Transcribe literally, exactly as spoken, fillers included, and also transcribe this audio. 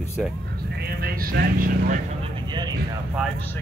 You say? A M A sanctioned right from the beginning. Now five, six.